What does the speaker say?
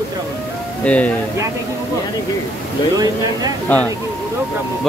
ए। यहाँदेखि लोहिनगङ्गा, यहाँदेखि उँधो।